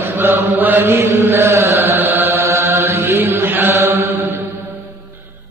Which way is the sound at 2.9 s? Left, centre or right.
Right.